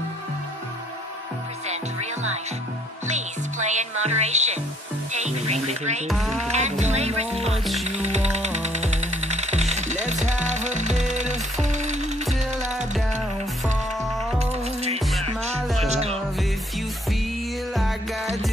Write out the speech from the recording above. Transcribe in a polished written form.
Present real life. Please play in moderation. Take frequent breaks and play responsibly. Let's have a bit of fun till I downfall. My love, if you feel like I do.